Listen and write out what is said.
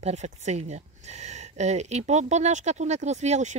Perfekcyjnie. I bo nasz gatunek rozwijał się.